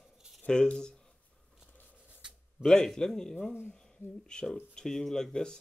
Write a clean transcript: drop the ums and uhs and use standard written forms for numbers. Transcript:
his blade. Let me show it to you like this.